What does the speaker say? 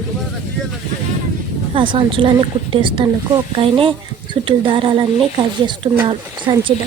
ఆ సంచులన్నీ కుట్టేస్తందుకు ఒకాయనే సుట్టుల దారాలన్నీ కట్ చేస్తున్నాడు సంచి.